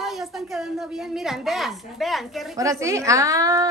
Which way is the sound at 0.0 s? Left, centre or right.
Centre.